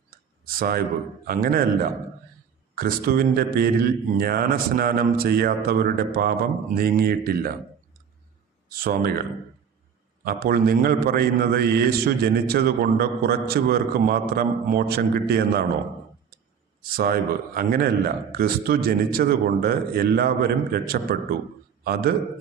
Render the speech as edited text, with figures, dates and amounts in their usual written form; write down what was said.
സായിബ്: അങ്ങനെയല്ല. ക്രിസ്തുവിന്റെ പേരിൽ ജ്ഞാനസ്നാനം ചെയ്യാത്തവരുടെ പാപം നീങ്ങിയിട്ടില്ല. സ്വാമികൾ: അപ്പോൾ നിങ്ങൾ പറയുന്നത് യേശു ജനിച്ചതുകൊണ്ട് കുറച്ചു പേർക്ക് മാത്രം മോക്ഷം കിട്ടിയെന്നാണോ? സായിബ്: അങ്ങനെയല്ല. ക്രിസ്തു ജനിച്ചതുകൊണ്ട് എല്ലാവരും രക്ഷപ്പെട്ടു. അത്.